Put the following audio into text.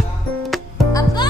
അപ്പൊ.